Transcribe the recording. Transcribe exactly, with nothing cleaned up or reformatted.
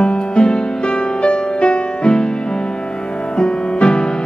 (no speech)